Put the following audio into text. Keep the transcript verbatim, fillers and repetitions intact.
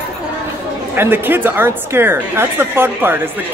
And the kids aren't scared. That's the fun part, is the